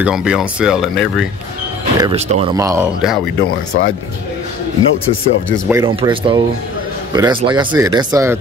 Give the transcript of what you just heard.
Gonna be on sale in every store in the mall. That's how we doing. So I note to self, just wait on Presto. But that's like I said, that's our.